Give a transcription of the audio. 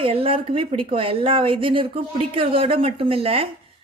எல்லாருக்குமே பிடிக்கும், எல்லா வயதினருக்கும் பிடிக்கிறதோட மட்டும் இல்லை.